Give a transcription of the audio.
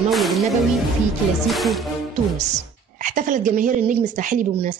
المولد النبوي في كلاسيكو تونس. احتفلت جماهير النجم الساحلي بمناسبة.